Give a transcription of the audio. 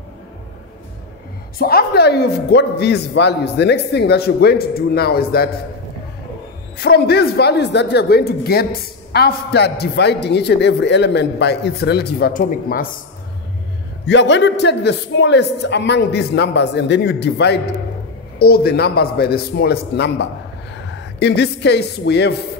So after you've got these values, the next thing that you're going to do now is that from these values that you're going to get after dividing each and every element by its relative atomic mass, you are going to take the smallest among these numbers and then you divide all the numbers by the smallest number. In this case, we have